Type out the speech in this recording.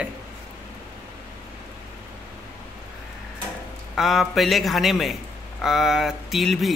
पहले खाने में तिल भी।